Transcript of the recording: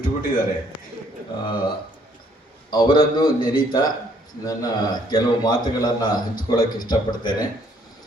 ಬಿಟ್ಬಿಟ್ಟಿದ್ದಾರೆ. ಅವರನ್ನು ನೆನೀತಾ ನನ್ನ ಕೆಲವು ಮಾತುಗಳನ್ನು ಹಂಚ್ಕೊಳ್ಳೋಕೆ ಇಷ್ಟಪಡ್ತೇನೆ.